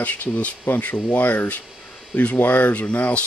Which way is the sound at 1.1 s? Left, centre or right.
Left.